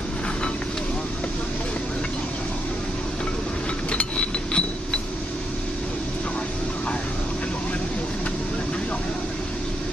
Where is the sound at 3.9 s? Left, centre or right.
Left.